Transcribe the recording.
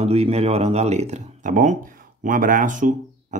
E melhorando a letra, tá bom? Um abraço.